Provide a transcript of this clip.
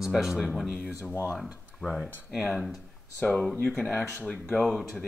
Especially when you use a wand. Right. And so you can actually go to the